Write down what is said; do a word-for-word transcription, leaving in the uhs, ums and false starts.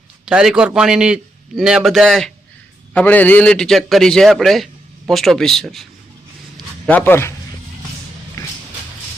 ચારીકોર પાણીની ને આ બધા આપણે રિયાલિટી ચેક કરી છે આપણે પોસ્ટ ઓફિસ રાપર.